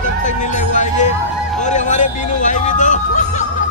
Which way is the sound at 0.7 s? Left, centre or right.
Left.